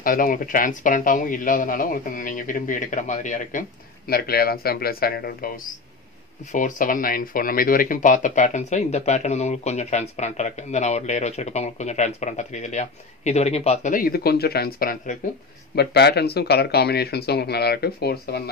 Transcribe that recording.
அதில் உங்களுக்கு டிரான்ஸ்பரண்ட்டாகவும் இல்லாதனால உங்களுக்கு நீங்கள் விரும்பி எடுக்கிற மாதிரியாக இருக்குது. இந்த இருக்கு இல்லையா, தான் சாம்பிள் சாரியோட ப்ளவுஸ். 4794. நம்ம இது வரைக்கும் பார்த்த பேட்டர்ன்ஸில் இந்த பேட்டர்ன் வந்து உங்களுக்கு கொஞ்சம் டிரான்ஸ்பரண்ட்டாக இருக்குது. இந்த நான் ஒரு லேயர் வச்சிருக்கப்ப உங்களுக்கு கொஞ்சம் டிரான்ஸ்பரண்ட்டாக தெரியுது இல்லையா? இது வரைக்கும் பார்த்ததில் இது கொஞ்சம் டிரான்ஸ்பரண்ட்டாக இருக்குது. பட் பேட்டர்ன்ஸும் கலர் காம்பினேஷன்ஸும் உங்களுக்கு நல்லா இருக்குது. 47.